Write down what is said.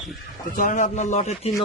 তো চলেন আপনার লটের 3।